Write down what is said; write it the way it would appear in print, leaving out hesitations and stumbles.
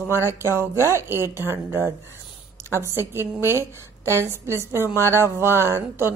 हमारा क्या हो गया 800। अब सेकंड में टेंस प्लेस में हमारा 1, तो।